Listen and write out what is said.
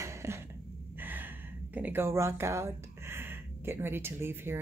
Gonna go rock out. Getting ready to leave here.